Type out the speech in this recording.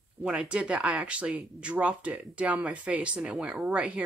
When I did that, I actually dropped it down my face and it went right here.